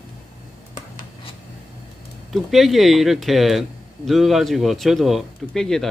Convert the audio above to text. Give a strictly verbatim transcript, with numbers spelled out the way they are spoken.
뚝배기에 이렇게 넣어 가지고 저도 뚝배기에다.